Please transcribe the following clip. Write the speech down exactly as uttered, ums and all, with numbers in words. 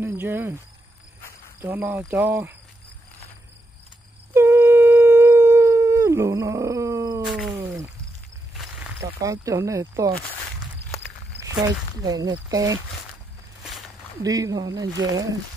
Nên chứ cho nó cho luôn nó ta cá cho này to sai này này tê đi nó nên chứ.